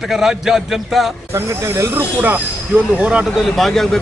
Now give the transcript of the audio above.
ರಾಜ್ಯಾದ್ಯಂತ ಸಂಘಟನೆಗಳೆಲ್ಲರೂ ಕೂಡ ಈ ಒಂದು ಹೋರಾಟದಲ್ಲಿ ಭಾಗಿಯಾಗಬೇಕು.